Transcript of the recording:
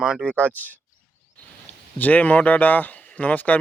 માંડવી, કચ્છ. જય મોડાડા. નમસ્કાર.